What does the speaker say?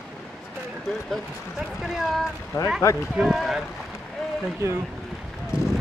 Tack ska ni ha. Tack. Thank you. Thank you.